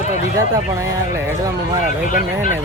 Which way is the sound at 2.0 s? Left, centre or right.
Left.